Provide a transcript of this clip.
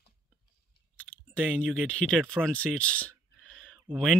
Then you get heated front seats. When